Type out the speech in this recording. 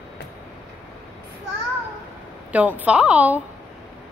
Don't fall.